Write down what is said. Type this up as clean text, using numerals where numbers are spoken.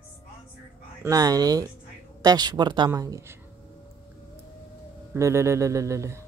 Nah, ini tes pertama guys. Lelelelelele.